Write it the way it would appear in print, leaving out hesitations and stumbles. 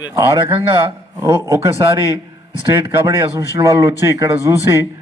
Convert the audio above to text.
ఆ రకంగా ఒకసారి స్టేట్ కబడ్డీ అసోసియేషన్ వాళ్ళు వచ్చి ఇక్కడ చూసి.